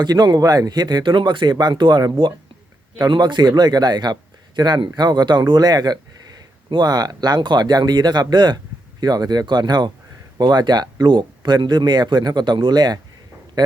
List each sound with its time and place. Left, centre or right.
0.0 s speech: right